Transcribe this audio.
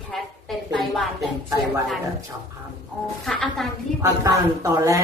แคทเป็นไตวายแบบ เป็นไตวาย เฉียบพลัน แบบฉับพลัน อ๋อค่ะ อาการที่ อาการตอนแรก